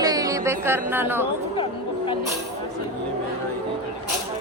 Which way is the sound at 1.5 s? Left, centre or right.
Centre.